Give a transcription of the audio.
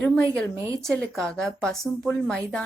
எருமைகள் மேய்ச்சலுக்காகப் பசும்புல்.